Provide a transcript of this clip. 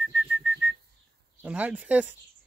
Dann halt fest.